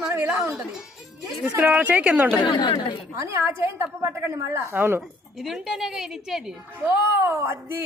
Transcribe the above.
మనం ఇలా ఉంటది. తీసుకునే వాళ్ళ చేయి కింద ఉంటుంది. అని ఆ చేయిని తప్పు పట్టకండి మళ్ళా. అవును. ఇది ఉంటేనే ఇది ఇచ్చేది. ఓ అది.